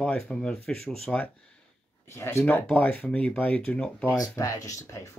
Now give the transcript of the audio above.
Buy from an official site. Yeah, do not buy from eBay. Do not buy from. It's better just to pay.